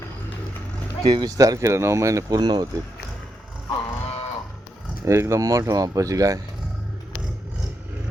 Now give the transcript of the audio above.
23 तारखेला 9 महिने पूर्ण होते. एकदम मोठ्या मापाची गाय.